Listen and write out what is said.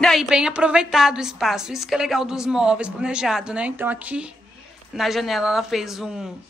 E bem aproveitado o espaço. Isso que é legal dos móveis planejado, né? Então aqui na janela ela fez um